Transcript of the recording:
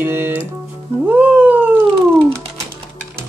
Woo!